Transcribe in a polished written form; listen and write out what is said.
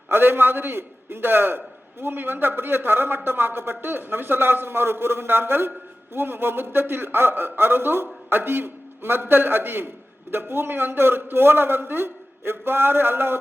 அதே மாதிரி இந்த பூமி வந்து அப்படியே தரமட்டமாக்கப்பட்டு நபி ஸல்லல்லாஹு அலைஹி வஸல்லம் அவர்கள் கூறுகின்றார்கள், பூமி முத்தத்தில் அருது அதீம் மத்தல் அதீம், இந்த பூமி வந்து ஒரு தோலை வந்து எவ்வாறு அல்லாஹ்